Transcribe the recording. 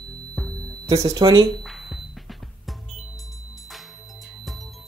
This is 20.